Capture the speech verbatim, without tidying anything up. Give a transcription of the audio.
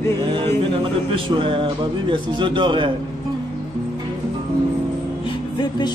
Mpe nanga mpe pesho babibi ya ciseau d'or.